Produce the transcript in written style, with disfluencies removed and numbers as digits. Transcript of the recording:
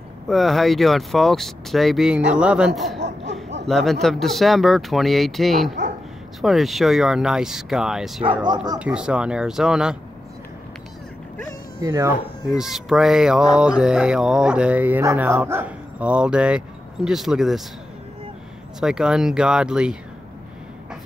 Well, how you doing, folks? Today being the 11th of December, 2018. Just wanted to show you our nice skies here over Tucson, Arizona. You know, it was spray all day, in and out, all day. And just look at this. It's like ungodly.